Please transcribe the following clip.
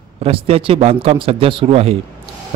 रस्त्याचे बांधकाम सध्या सुरू आहे.